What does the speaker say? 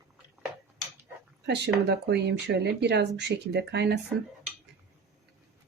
Kaşığımı da koyayım şöyle. Biraz bu şekilde kaynasın.